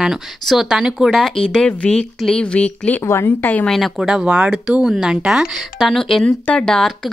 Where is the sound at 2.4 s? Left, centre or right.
Left.